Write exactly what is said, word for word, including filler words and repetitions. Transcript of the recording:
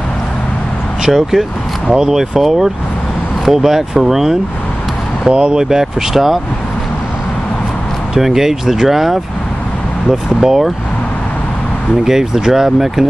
Choke it all the way forward, pull back for run, pull all the way back for stop. To engage the drive, lift the bar and engage the drive mechanism.